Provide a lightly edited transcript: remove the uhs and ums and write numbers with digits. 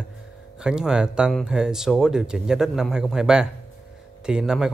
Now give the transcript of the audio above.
Khánh Hòa tăng hệ số điều chỉnh giá đất năm 2023. Thì năm